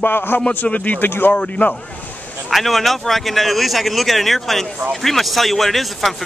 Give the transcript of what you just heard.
About how much of it do you think you already know? I know enough where I can, at least I can look at an airplane and pretty much tell you what it is if I'm